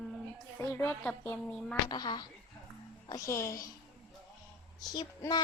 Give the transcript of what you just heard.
ซีเรียสกับเกมนี้มากนะคะ โอเค คลิปหน้า